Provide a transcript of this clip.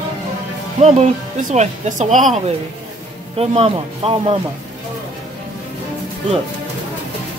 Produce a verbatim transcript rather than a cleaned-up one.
Come on, boo. This way. That's the wall, baby. Go, mama. Follow mama. Look.